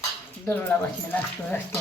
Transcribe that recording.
दरोडा बसलेला असतो रस्त्यावर.